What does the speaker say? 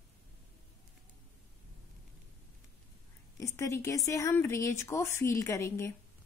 इस तरीके से हम रेज को फील करेंगे।